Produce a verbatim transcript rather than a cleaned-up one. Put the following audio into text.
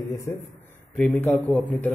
ये सिर्फ प्रेमिका को अपनी तरफ।